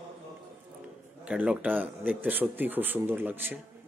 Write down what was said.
ক্যাটলগটা দেখতে সত্যিই খুব সুন্দর লাগছে।